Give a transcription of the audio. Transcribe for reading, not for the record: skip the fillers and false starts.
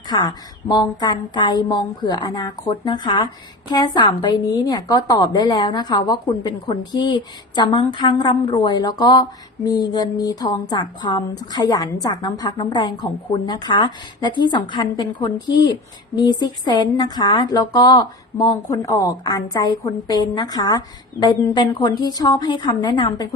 ค่ะ มองการไกลมองเผื่ออนาคตนะคะ แค่3ใบนี้เนี่ยก็ตอบได้แล้วนะคะ ว่าคุณเป็นคนที่จะมั่งคั่งร่ำรวย แล้วก็มีเงินมีทองจากความขยันจากน้ำพักน้ำแรงของคุณนะคะ และที่สำคัญเป็นคนที่มีsixth sense นะคะ แล้วก็มองคนออกอ่านใจคนเป็นนะคะ เป็นคนที่ชอบให้คำแนะนำเป็น